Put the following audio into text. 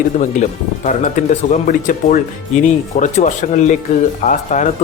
ായിരുന്നുവെങ്കിലും ഭരണത്തിന്റെ സുഖം പിടിച്ചപ്പോൾ ഇനി കുറച്ച് വർഷങ്ങളിലേക്ക് ആ സ്ഥാനത്ത്.